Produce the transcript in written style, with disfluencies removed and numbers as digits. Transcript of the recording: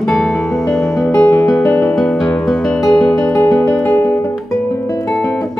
(no speech)